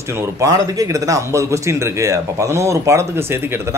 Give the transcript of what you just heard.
ஒரு பாடத்துக்கே கிட்டத்தட்ட 50 கொஸ்டின் இருக்குது. அப்போ 11 பாடத்துக்கு சேர்த்து கிட்டத்தட்ட